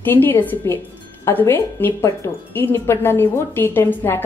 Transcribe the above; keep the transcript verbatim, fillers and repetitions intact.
ತಿಂಡಿ ರೆಸಿಪಿ, ಅದುವೇ ನಿಪ್ಪಟ್ಟು. ಈ ನಿಪ್ಪಟ್ಟನ್ನ ನೀವು tea time snack.